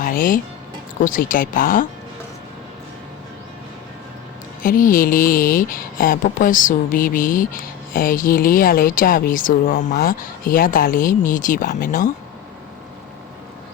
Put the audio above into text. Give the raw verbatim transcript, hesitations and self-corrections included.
ပါတယ်ကိုယ်စိတ်ကြိုက်ပါ။အဲ့ဒီရေလေးအဲပွက်ပွက်ဆူပြီးပြီအဲရေလေးကလည်းကျပြီဆိုတော့မှအရသာလေးမြည်ကြည့်ပါမယ်နော်။